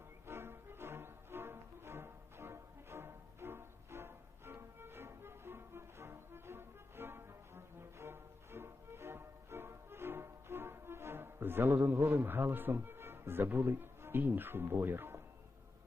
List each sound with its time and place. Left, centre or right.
0.3 s music: right